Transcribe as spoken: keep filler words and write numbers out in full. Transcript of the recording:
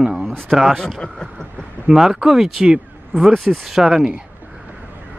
Ono, strašno. Markovići versus Šarani.